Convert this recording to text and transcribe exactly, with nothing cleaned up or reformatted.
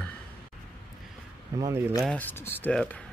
I'm on the last step.